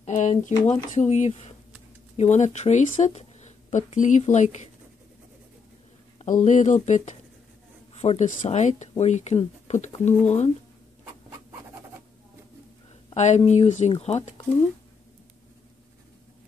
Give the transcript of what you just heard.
And you want to leave, you want to trace it, but leave like a little bit for the side where you can put glue on. I'm using hot glue.